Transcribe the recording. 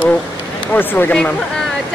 Oh, where's ma'am?